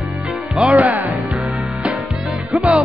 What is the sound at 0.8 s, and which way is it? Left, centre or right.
Music, right.